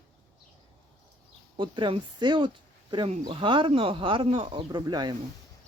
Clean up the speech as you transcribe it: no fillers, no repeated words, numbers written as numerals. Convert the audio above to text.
От прям все, от прям гарно-гарно обробляємо.